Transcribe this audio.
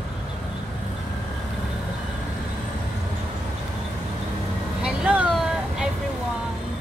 Hello everyone.